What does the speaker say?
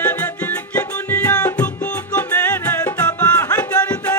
मेरे दिल की दुनिया दुखों को मेरे तबाह कर दे।